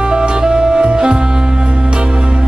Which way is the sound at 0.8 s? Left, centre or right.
Right.